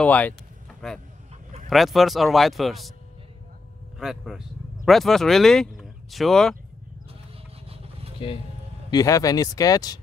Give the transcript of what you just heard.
White? Red. Red first or white first? Red first. Red first, really? Yeah. Sure. Okay. Do you have any sketch?